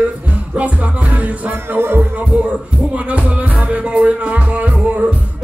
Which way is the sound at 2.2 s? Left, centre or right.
Right.